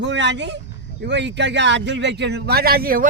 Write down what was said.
భూమి అని ఇగో ఇక్కడికి అద్దులు పెట్టిండు. మరి అది ఎవరు?